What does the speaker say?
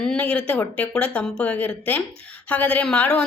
ತಣ್ಣಗಿರುತ್ತೆ, ಹೊಟ್ಟೆ ಕೂಡ ತಂಪಾಗಿರುತ್ತೆ. ಹಾಗಾದರೆ ಮಾಡುವ.